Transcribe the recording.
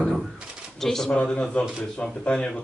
Kadrowych. Do szefa Rady Nadzorczej jeszcze mam pytanie, bo